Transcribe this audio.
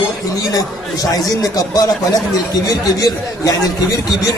روحي لينا، مش عايزين نكبرك، ولكن الكبير كبير، يعني الكبير كبير.